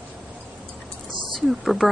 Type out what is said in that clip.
Super bright.